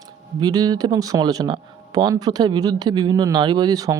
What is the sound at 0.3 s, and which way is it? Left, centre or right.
Speech, centre.